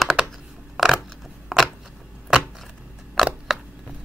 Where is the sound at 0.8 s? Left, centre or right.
Centre.